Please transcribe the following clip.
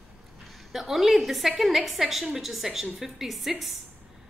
The second next section, which is section 56,